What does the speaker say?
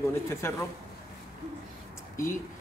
Con este cerro y